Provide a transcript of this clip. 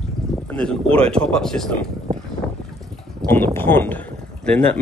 And there's an auto top-up system on the pond, then that